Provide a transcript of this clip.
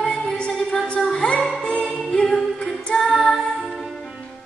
And you said you felt so heavy you could die.